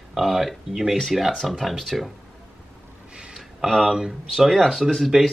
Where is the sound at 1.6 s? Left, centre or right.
Centre.